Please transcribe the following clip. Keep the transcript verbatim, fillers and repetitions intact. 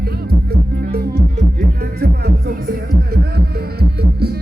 ทีมงานฉบับส่งเสียงหน่อยนะ